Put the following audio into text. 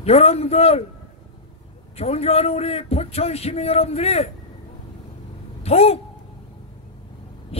여러분들, 존경하는 우리 포천 시민 여러분들이 더욱